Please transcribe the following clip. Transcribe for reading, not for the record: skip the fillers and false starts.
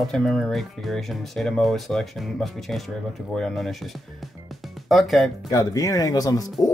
Obtain memory RAID configuration, SATA mode selection must be changed to RAID mode to avoid unknown issues. Okay, got the viewing angles on this.